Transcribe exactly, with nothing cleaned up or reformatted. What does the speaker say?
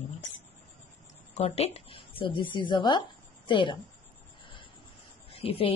Inverse. Got it? So this is our theorem. If A.